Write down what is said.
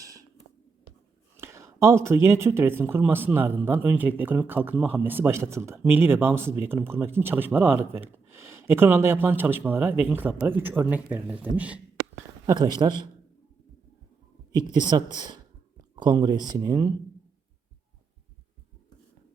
6. Yeni Türk Devleti'nin kurulmasının ardından öncelikle ekonomik kalkınma hamlesi başlatıldı. Milli ve bağımsız bir ekonomi kurmak için çalışmalara ağırlık verildi. Ekonomi alanında yapılan çalışmalara ve inkılaplara 3 örnek veriniz demiş. Arkadaşlar, İktisat Kongresi'nin